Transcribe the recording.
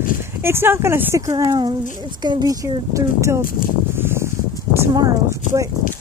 It's not going to stick around. It's going to be here through till tomorrow, but.